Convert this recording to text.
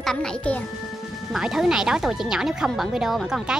Tấm nãy kia. Mọi thứ này đối tôi chuyện nhỏ, nếu không bận video mà có một cái.